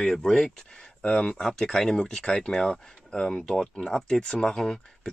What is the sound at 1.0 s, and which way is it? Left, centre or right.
Speech, left.